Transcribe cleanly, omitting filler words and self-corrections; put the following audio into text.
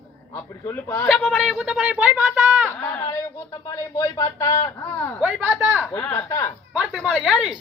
அப்படி சொல்லுப்பா. செப்பமலையும் குத்தமலையும் போய் பார்த்தா. செம்பாபாளையம் கூத்தம்பாளையம் போய் பார்த்தா. போய் பார்த்தா. போய் பார்த்தா. மரத்துக்கு மேல ஏறி.